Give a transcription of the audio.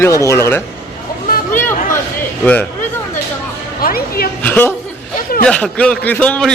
니네가 먹으려 그래? 엄마 우리가 먹어야지. 왜? 우리가 온다 했잖아. 아니지. 어? 야, 그 선물이.